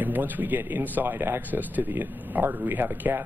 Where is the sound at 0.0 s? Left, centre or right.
Right.